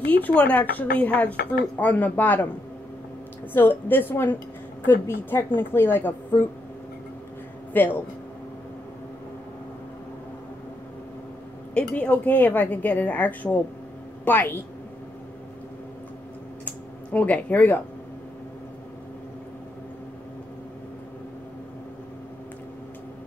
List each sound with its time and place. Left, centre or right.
0.0 s a woman's voice: left
3.5 s a woman's voice: left
7.7 s speech: left
11.7 s a woman's voice: left
17.1 s a woman's voice: left